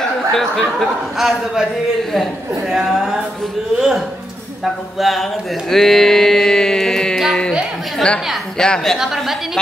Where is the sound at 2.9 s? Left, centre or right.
Centre.